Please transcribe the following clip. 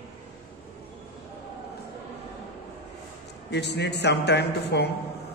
It needs some time to form.